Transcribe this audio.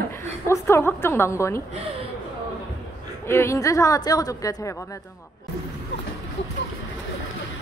포스터로 확정 난 거니? 이거 인증샷 하나 찍어줄게. 제일 마음에 드는 거 같아.